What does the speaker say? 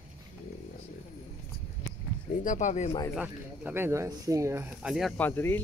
Nem dá pra ver mais lá. Tá vendo? É assim, ali a quadrilha.